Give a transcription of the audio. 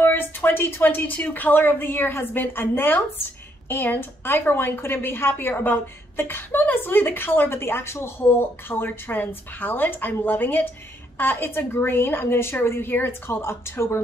2022 Color of the Year has been announced, and I, for one, couldn't be happier about the, not necessarily the color, but the actual whole Colourtrends palette. I'm loving it. It's a green. I'm going to share it with you here. It's called October